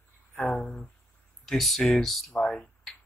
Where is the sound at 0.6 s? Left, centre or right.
Centre.